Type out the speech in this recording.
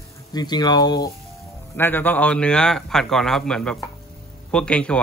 จริงๆเรา น่าจะต้องเอาเนื้อผัดก่อนนะครับ เหมือนแบบ พวกแกงเขียว